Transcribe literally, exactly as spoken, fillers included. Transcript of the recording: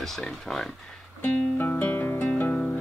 The same time.